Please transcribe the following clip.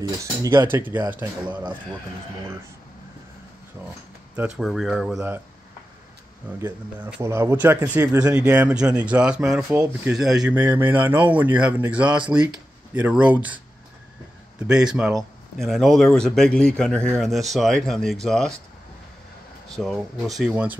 And you got to take the gas tank a lot off to work on these motors. So that's where we are with that. Getting the manifold out. We'll check and see if there's any damage on the exhaust manifold, because as you may or may not know, when you have an exhaust leak, it erodes the base metal. And I know there was a big leak under here on this side on the exhaust. So we'll see once.